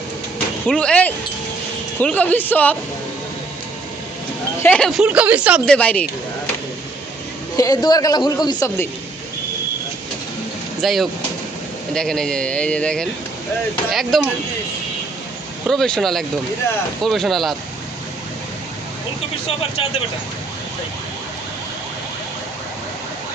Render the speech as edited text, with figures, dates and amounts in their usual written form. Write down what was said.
এই ফুলকপির চপ, ফুলকপির চপ দে বাইরে, দুয়ার কালা ফুলকপির চপ দে। যাই হোক, দেখেন এই যে দেখেন, একদম প্রফেশনাল, একদম প্রফেশনাল হাত। ফুলকপির চপ আর চা দে বেটা।